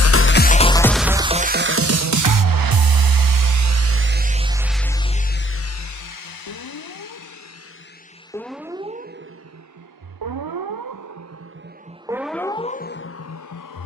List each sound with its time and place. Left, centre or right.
0.0 s music: left
8.3 s music: centre; by 9.2 s right
10.2 s music: right
12.1 s music: centre; by 13.8 s left